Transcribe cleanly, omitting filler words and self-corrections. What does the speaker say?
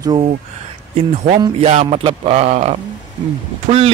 जो इन होम या मतलब फुल्ली।